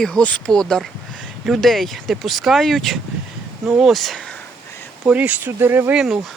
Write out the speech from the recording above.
Господар. Людей не пускають. Ну ось, поріж цю деревину.